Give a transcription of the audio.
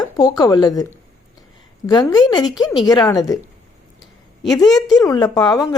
போக்க வல்லது. கங்கை நதிக்கு நிகரானது. இதயத்தில் உள்ள பாவங்கள்.